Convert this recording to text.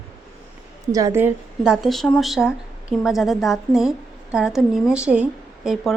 যাদের দাঁতের সমস্যা কিংবা যাদের দাঁত নেই তারা তো নিমেষেই এই।